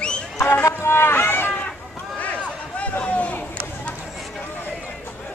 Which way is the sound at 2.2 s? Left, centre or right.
Left.